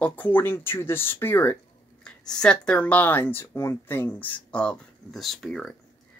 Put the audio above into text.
according to the Spirit set their minds on things of the Spirit.